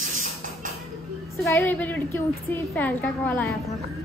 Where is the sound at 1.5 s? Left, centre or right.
Centre.